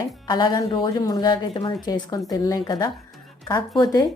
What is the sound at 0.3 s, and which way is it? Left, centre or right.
Speech, centre.